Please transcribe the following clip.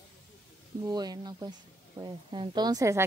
Bueno, pues entonces.